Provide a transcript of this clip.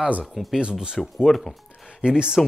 Asa com o peso do seu corpo, eles são